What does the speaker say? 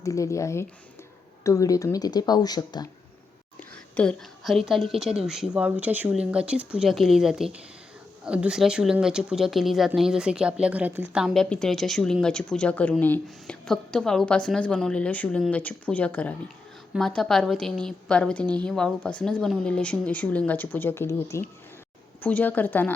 दिलेली आहे, तो व्हिडिओ तुम्ही तिथे पाहू शकता. तर हरितालिकेच्या दिवशी वाळूच्या शिवलिंगाचीच पूजा केली जाते, दुसऱ्या शिवलिंगाची पूजा केली जात नाही. जसे की आपल्या घरातील तांब्या पितळेच्या शिवलिंगाची पूजा करू नये, फक्त वाळूपासूनच बनवलेल्या शिवलिंगाची पूजा करावी. माता पार्वतीनेही वाळूपासूनच बनवलेल्या शिवलिंगाची पूजा केली होती. पूजा करताना.